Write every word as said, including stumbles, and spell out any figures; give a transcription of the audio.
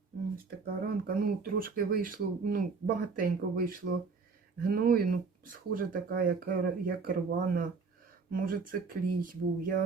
Ось така ранка. Ну, трошки вийшло, ну, багатенько вийшло гною, ну, схоже така, як, як рвана. Може, це кліщ був. Я